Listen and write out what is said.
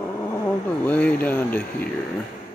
All the way down to here.